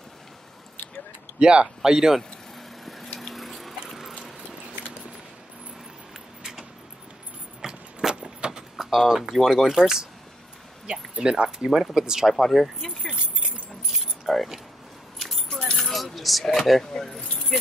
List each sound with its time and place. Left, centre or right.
1.4 s speech: right
2.8 s a sound: centre
3.3 s water: centre
7.6 s a sound: centre
8.1 s vehicle: right
8.7 s speech: centre
11.1 s speech: right
12.4 s speech: centre
13.0 s speech: left
13.9 s keys jangling: centre
16.9 s speech: centre
17.2 s speech: left